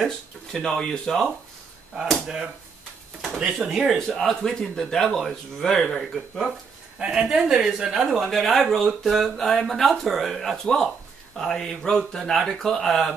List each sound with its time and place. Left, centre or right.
0.0 s speech: centre
2.2 s a woman's voice: centre
7.0 s a woman's voice: centre
8.3 s speech: centre